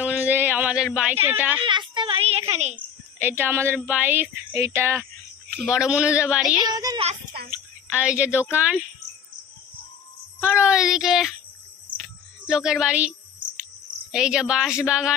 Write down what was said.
অনুযায়ী আমাদের বাইক, এটা রাস্তা বাড়ি এখানে, এটা আমাদের বাইক, এটা বড় মনুদের বাড়ি, আমাদের রাস্তা। আর এই যে দোকান, আর ওইদিকে লোকের বাড়ি, এই যে বাঁশ বাগান।